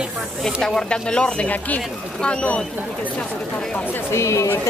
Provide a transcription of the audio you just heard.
Está guardando el orden aquí. Ah, no, tiene que ser. Sí.